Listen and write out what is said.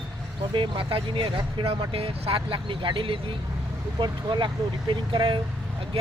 અમે માતાજીને રથ ફેરવા માટે 7 લાખની ગાડી લીધી, ઉપર 6 લાખનું રિપેરિંગ કરાયું. 11.